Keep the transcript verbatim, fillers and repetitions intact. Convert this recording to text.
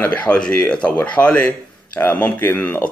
بحاجة أطور حالي، ممكن.